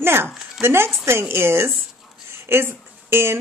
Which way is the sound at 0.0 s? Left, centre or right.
Right.